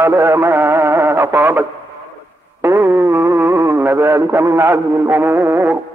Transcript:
على ما أصابك، إن ذلك من عزم الأمور.